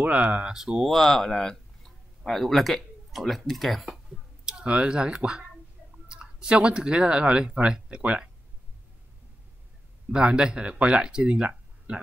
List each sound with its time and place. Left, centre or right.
0.0 s speech: right
0.5 s speech: centre
0.8 s speech: centre
4.6 s speech: centre
10.1 s speech: centre